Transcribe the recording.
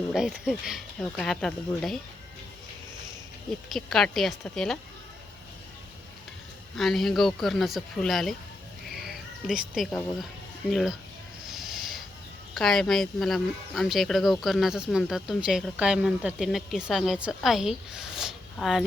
बुड आहेत. हो का, हातात बुड आहे. इतके काटे असतात याला. आणि हे गोकर्णाचं फुल आले, दिसते का बघा निळं. काय माहीत मला, आमच्या इकडं गोकर्णाचंच म्हणतात, तुमच्या इकडं काय म्हणतात ते नक्की सांगायचं आहे. आणि.